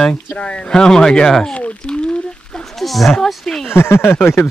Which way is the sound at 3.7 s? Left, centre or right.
Left.